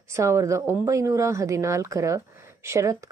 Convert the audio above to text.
1914ರ ಶರತ್.